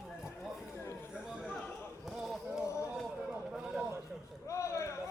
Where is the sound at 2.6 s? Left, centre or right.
Left.